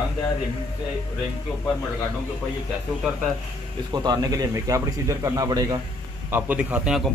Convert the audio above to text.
है रिम के ऊपर, मडगार्डों के ऊपर ये कैसे उतरता है, इसको उतारने के लिए हमें क्या प्रोसीजर करना पड़ेगा आपको दिखाते हैं।